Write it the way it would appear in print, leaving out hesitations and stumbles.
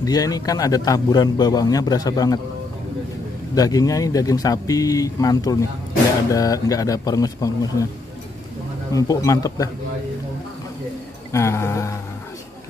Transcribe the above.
Dia ini kan ada taburan bawangnya, berasa banget. Dagingnya ini daging sapi mantul nih, nggak ada perengus-perengusnya. Empuk, mantep dah. Nah.